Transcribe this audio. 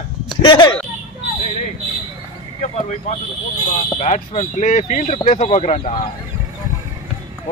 Batsman play fielder பிளேஸ பாக்குறான்டா.